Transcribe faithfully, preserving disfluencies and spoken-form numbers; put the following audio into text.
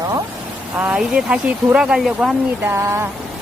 아, 이제 다시 돌아가려고 합니다.